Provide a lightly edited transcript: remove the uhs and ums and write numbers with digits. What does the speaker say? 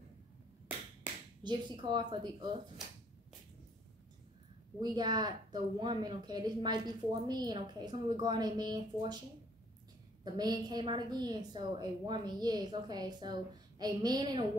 Gypsy card for the earth. We got the woman, okay? This might be for a man, okay? Something regarding a man fortune. The man came out again, so a woman, yes, okay. So a man and a